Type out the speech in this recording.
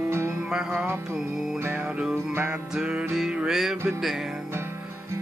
My harpoon out of my dirty red bandana.